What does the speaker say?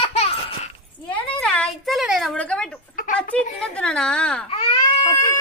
ఏనైనా ఇచ్చలేడైనా ఉడకబెట్టు. పచ్చి తినద్దు నానా, పచ్చి.